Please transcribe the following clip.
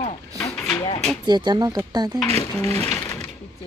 Nó chia cho nó cái ta thế này.